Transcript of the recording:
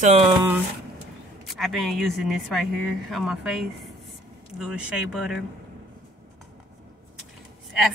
I've been using this right here on my face, little shea butter. It's